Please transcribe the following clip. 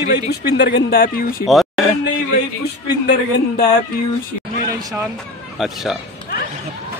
भाई पुष्पिंदर गंदा पीयूष। और नहीं भाई पुष्पिंदर गंदा पीयूष। मेरा ईशान। अच्छा।